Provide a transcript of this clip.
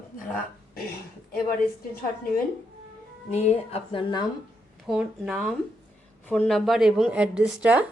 আপনারা এবার স্ক্রিনশট নেবেন, নিয়ে আপনার নাম, ফোন নাম্বার এবং অ্যাড্রেসটা।